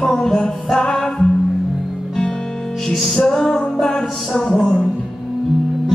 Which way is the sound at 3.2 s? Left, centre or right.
Centre.